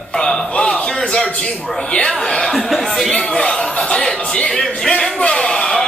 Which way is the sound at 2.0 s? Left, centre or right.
Centre.